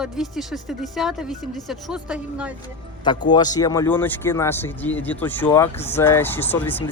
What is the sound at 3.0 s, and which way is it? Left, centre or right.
Speech, centre.